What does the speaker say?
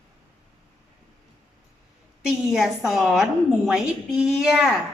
เตี่ยสอนหมวยเปีย